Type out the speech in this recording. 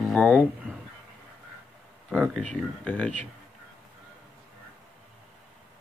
Volt. Focus, you bitch.